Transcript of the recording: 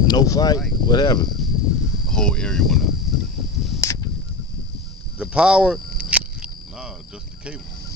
No fight? What happened? The whole area went up. The power? Nah, just the cable.